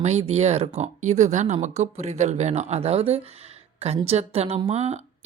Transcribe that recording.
அமைதியாக இருக்கும். இதுதான் நமக்கு புரிதல் வேணும். அதாவது கஞ்சத்தனமாக.